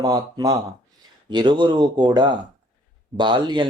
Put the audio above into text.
పరమాత్మ ఇరువురు కూడా బాల్యం.